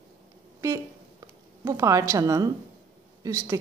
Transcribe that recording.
Bir bu parçanın üstteki